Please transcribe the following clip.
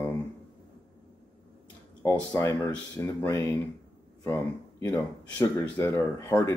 Alzheimer's in the brain from, you know, sugars that are hard.